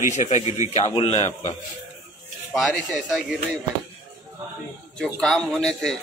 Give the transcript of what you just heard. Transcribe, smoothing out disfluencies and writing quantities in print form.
बारिश ऐसा गिर रही, क्या बोलना है आपका? बारिश ऐसा गिर रही भाई, जो काम होने थे।